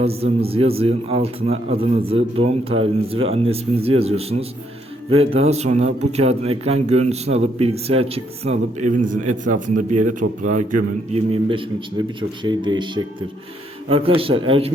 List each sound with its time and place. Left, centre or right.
0.0 s speech: right